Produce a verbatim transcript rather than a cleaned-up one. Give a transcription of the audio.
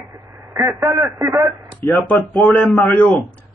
Q cinq le Steven. Y a pas de problème, Mario.